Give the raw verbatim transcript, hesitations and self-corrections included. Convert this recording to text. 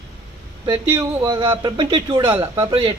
ప్రతి ఒక ప్రపంచం చూడాల ప్రపంచం.